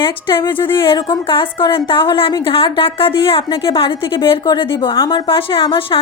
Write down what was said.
Next টাইমে যদি এরকম কাজ করেন তাহলে আমি ঘাড় ধাক্কা দিয়ে আপনাকে বাড়ি থেকে বের করে দিব। আমার পাশে আমার।